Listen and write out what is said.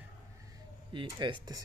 Y este.